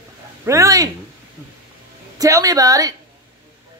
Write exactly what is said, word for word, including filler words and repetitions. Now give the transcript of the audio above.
Really? Tell me about it.